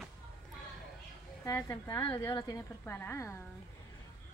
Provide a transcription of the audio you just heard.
Tarde temprano Dios lo tiene preparado.